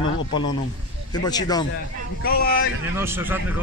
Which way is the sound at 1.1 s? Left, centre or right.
Centre.